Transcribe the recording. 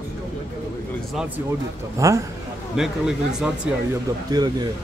Legalizacija objekta. A? Neka legalizacija i adaptiranje.